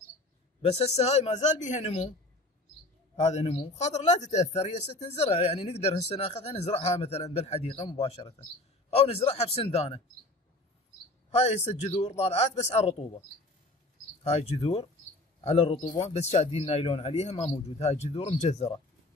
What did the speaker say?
بس هسه هاي ما زال بيها نمو، هذا نمو خاطر لا تتأثر، هي هسه تنزرع، يعني نقدر هسه ناخذها نزرعها مثلا بالحديقه مباشرة أو نزرعها بسندانه. هاي هسه الجذور طالعات بس على الرطوبة، هاي جذور على الرطوبة بس شادين نايلون عليها ما موجود، هاي جذور مجذره.